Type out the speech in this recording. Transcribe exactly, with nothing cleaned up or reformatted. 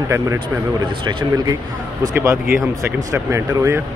Ten minutes में हमें वो रजिस्ट्रेशन मिल गई। उसके बाद ये हम सेकंड स्टेप में एंटर हुए हैं।